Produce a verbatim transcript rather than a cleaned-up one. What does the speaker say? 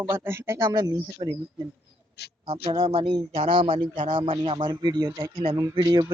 বাতাসটাকে আমরা মিস করি, বুঝছেন? আপনারা মানে যারা মানে যারা মানে আমার ভিডিও দেখেন এবং ভিডিও।